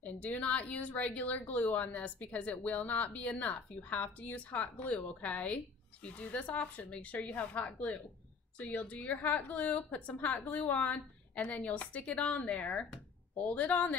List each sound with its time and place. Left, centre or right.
0.0 s a woman's voice: centre